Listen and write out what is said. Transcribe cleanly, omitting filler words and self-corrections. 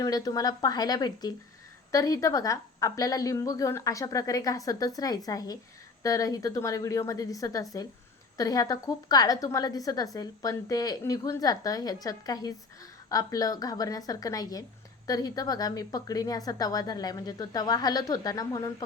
Video तुम्हाला पाहायला भेटतील. तर इथं बघा, आपल्याला लिंबू घेऊन अशा प्रकारे घासतच राहायचं आहे. तर इथं तुम्हाला व्हिडिओमध्ये दिसत असेल, तर हे आता खूप काळं तुम्हाला दिसत असेल, पण ते निघून जातं, ह्याच्यात काहीच आपलं घाबरण्यासारखं नाही आहे. तर इथं बघा, मी पकडीने असा तवा धरला आहे, म्हणजे तो तवा हलत होता ना म्हणून.